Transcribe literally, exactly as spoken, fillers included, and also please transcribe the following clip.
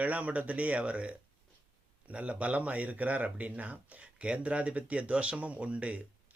ஏழாம் இடத்துலேயே அவர் நல்ல பலமாக இருக்கிறார் அப்படின்னா கேந்திராதிபத்திய தோஷமும் உண்டு.